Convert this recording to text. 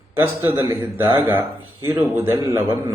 ಕಷ್ಟದಲ್ಲಿ ಇದ್ದಾಗ ಇರುವುದೆಲ್ಲವನ್ನು.